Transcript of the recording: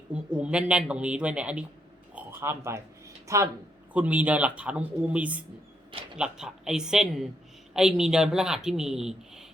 อุ้มๆแน่น ๆ ตรงนี้ด้วยเนี่ยอันนี้ขอข้ามไป ถ้าคุณมีเนินหลักฐานอุ้มๆมี หลักฐานไอ้เส้น ไอ้มีเนินพฤหัสที่มี